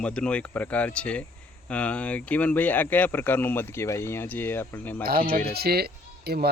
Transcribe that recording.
મધનો એક પ્રકાર છે. કેવનભાઈ, આ કયા પ્રકારનું મધ કહેવાય અહીંયા જે આપણને માખી જોઈ આ મધ રહ્યા છે એ?